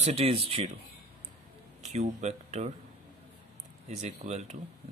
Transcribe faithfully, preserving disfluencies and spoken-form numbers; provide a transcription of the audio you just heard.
Velocity is zero. Q vector is equal to.